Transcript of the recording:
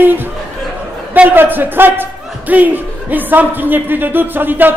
Belle botte secrète, cling, il semble qu'il n'y ait plus de doute sur l'identité.